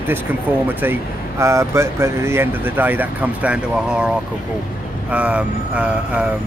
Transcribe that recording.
Disconformity, but at the end of the day, that comes down to a hierarchical